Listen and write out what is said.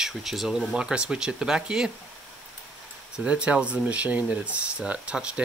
Which is a little microswitch at the back here. So that tells the machine that it's touched